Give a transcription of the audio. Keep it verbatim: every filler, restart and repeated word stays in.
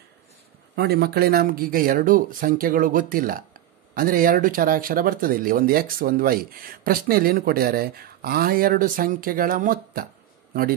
ನೋಡಿ ಮಕ್ಕಳೇ, ನಮಗೀಗ ಎರಡು ಸಂಖ್ಯೆಗಳು ಗೊತ್ತಿಲ್ಲ, ಅಂದರೆ ಎರಡು ಚರಾಕ್ಷರ ಬರ್ತದೆ ಇಲ್ಲಿ, ಒಂದು ಎಕ್ಸ್ ಒಂದು ವೈ. ಪ್ರಶ್ನೆಯಲ್ಲಿ ಏನು ಕೊಟ್ಟಿದ್ದಾರೆ? ಆ ಎರಡು ಸಂಖ್ಯೆಗಳ ಮೊತ್ತ. ನೋಡಿ.